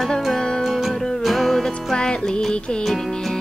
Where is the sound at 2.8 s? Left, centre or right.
Centre.